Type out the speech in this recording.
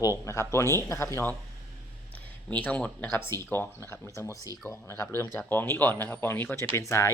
พงนะครับ ตัวนี้นะครับพี่น้อง มีทั้งหมดนะครับ4กองนะครับมีทั้งหมด4กองนะครับ เริ่มจากกองนี้ก่อนนะครับกองนี้ก็จะเป็นสาย